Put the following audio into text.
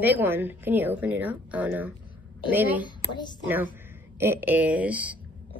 Big one. Can you open it up? Oh, no. Maybe. What is that? No. It is.